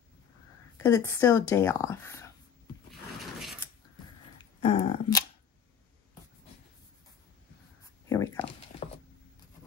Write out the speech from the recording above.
because it's still day off. Here we go.